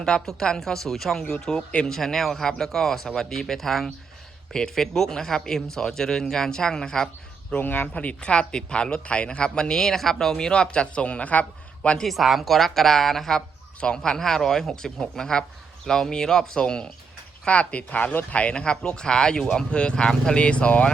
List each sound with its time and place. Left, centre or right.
0.3 s speech: centre
7.5 s speech: left
7.9 s speech: left
12.0 s a woman's voice: centre; by 20.9 s left